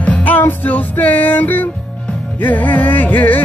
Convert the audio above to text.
I'm still standing. Yeah, yeah.